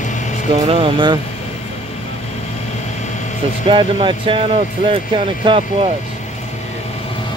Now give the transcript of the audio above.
What's going on, man? Subscribe to my channel, Tulare County Cop Watch.